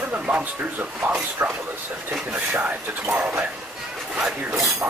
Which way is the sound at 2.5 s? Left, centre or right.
Right.